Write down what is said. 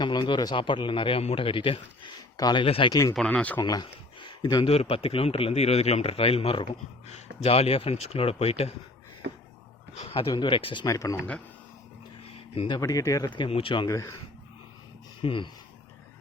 நம்மளை வந்து ஒரு சாப்பாட்டில் நிறையா மூட்டை கட்டிட்டு காலையில் சைக்கிளிங் போனோன்னு வச்சுக்கோங்களேன். இது வந்து ஒரு 10 கிலோமீட்டர்லேருந்து 20 கிலோமீட்டர் ட்ரையல் மாதிரி இருக்கும். ஜாலியாக ஃப்ரெண்ட்ஸ்களோட போயிட்டு அது வந்து ஒரு எக்ஸசைஸ் மாதிரி பண்ணுவாங்க. இந்த படிக்கட்டு ஏறுறதுக்கே மூச்சு வாங்குது.